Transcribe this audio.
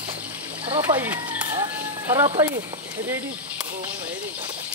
Harapai. Harapai. Jadi.